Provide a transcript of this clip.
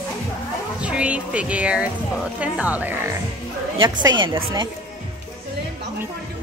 Three figures for $10. 約1000円ですね。